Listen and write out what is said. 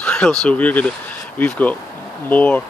Well, so we've got more.